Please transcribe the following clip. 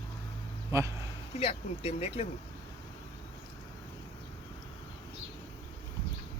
วะ ที่แรกคุณเต็มเล็กเลยผม